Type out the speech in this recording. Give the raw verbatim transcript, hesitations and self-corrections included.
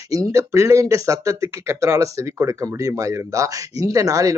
இந்த பிள்ளைன்ற சத்தத்துக்கு கர்த்தரால செவி கொடுக்க முடியுமா இருந்தா இந்த நாளில்.